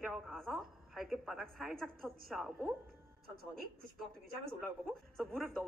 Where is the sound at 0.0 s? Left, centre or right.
Centre.